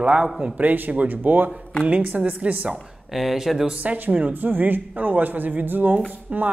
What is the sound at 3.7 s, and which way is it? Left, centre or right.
Speech, right.